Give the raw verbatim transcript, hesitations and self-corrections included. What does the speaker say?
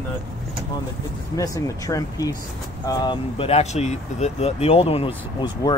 The, on the, it's missing the trim piece, um, but actually the, the, the old one was, was worse.